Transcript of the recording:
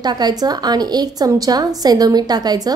टाकायचं आणि 1 चमचा सैंधव मीठ टाकायचं.